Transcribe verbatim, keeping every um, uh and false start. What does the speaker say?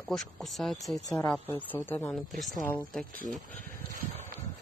Кошка кусается и царапается. Вот она нам прислала такие.